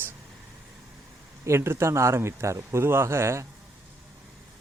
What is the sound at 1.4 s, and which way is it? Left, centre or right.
Speech, right.